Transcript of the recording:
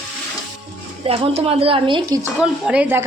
এখন তোমাদের আমি কিছুক্ষণ পরে দেখা।